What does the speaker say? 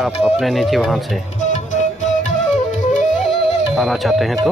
आप अपने निजी वाहन से आना चाहते हैं तो।